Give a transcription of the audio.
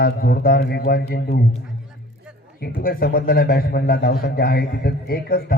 जोरदार वेगवान चेंडू. चेंडू काही समजलं नाही बॅट्समनला. धावसंख्या आहे तिथे एकच.